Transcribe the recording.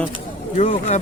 Yok.